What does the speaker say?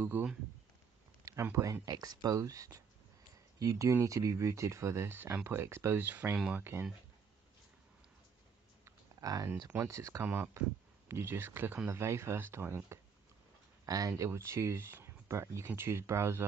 Google and put in Xposed. You do need to be rooted for this, and put Xposed Framework in. And once it's come up, you just click on the very first link, and it will choose, you can choose browser.